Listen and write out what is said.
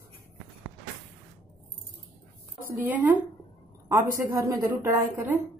लिए हैं, आप इसे घर में ज़रूर ट्राई करें।